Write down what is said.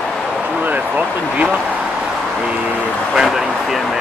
Facciamo delle foto in giro e poi andare insieme.